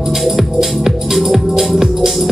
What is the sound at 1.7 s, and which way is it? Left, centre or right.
Music, centre.